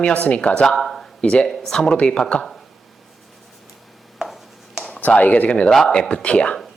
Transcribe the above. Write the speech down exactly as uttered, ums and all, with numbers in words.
이었으니까 자, 이제 삼으로 대입할까? 자, 이게 지금 얘들아 에프티야.